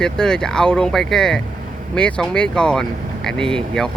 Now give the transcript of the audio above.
เตอร์จะเอาลงไปแค่ เมตร2 เมตรก่อน อันนี้เดี๋ยวขอ